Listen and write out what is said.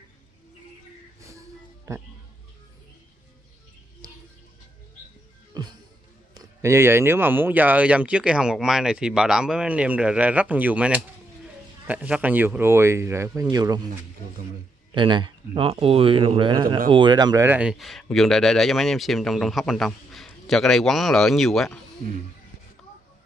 Đấy. Như vậy nếu mà muốn giam chiếc cây hồng ngọc mai này thì bảo đảm với mấy anh em là ra rất là nhiều mấy anh em. Đấy, rất là nhiều rồi, rễ quá nhiều luôn. Đây này, đó, ui, rễ đó, ui, nó đâm rễ đây. Dừng để cho mấy anh em xem trong hốc bên trong. Cho cái đây quấn lỡ nhiều quá.